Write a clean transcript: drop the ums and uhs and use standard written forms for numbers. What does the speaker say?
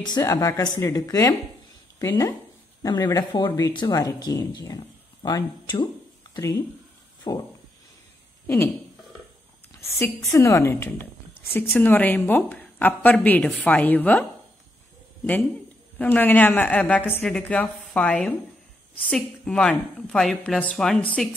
Beads അബാക്കസിൽ എടുക്കുകയും പിന്നെ നമ്മളിവിടെ 4 ബീഡ്സ് വരയ്ക്കുകയും ചെയ്യണം. 1 2 3 4. ഇനി 6 എന്ന് പറഞ്ഞിട്ടുണ്ട്. 6 എന്ന് പറയുമ്പോൾ upper Bede 5, then നമ്മളങ്ങനെ അബാക്കസിൽ എടുക്കുക 5 6 1 5 + 1 6.